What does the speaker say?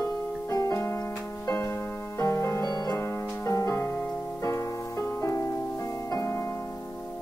(no speech)